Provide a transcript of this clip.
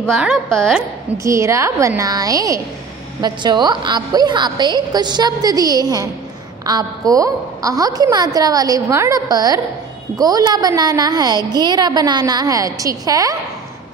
वर्ण पर घेरा बनाए। बच्चों, आपको यहाँ पे कुछ शब्द दिए हैं, आपको अह की मात्रा वाले वर्ण पर गोला बनाना है, घेरा बनाना है, ठीक है।